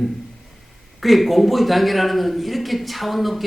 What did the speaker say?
그 공부 2단계라는 건 이렇게 차원 높게.